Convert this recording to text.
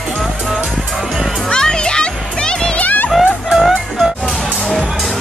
Oh yes, baby, yes!